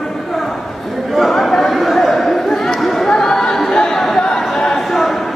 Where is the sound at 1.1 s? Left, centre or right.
Centre.